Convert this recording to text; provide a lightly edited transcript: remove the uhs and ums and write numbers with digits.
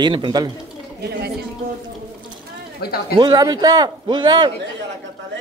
Viene, preguntarle. ¡Busa, bicha! ¡Busa!